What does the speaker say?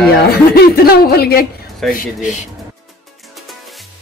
यार इतना उबल गया। साइड कीजिए।